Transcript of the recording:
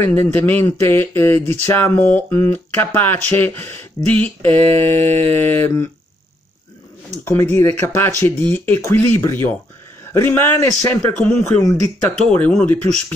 Sorprendentemente, diciamo, capace di, come dire, capace di equilibrio. Rimane sempre comunque un dittatore, uno dei più